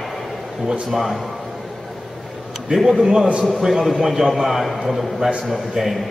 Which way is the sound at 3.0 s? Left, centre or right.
Centre.